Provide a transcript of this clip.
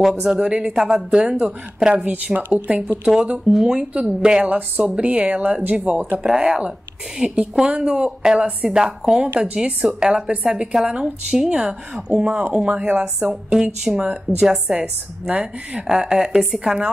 O abusador, ele estava dando para a vítima o tempo todo muito dela, sobre ela, de volta para ela. E quando ela se dá conta disso, ela percebe que ela não tinha uma relação íntima de acesso, né? Esse canal